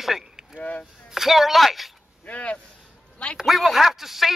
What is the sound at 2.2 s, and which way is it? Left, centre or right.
Speech, left.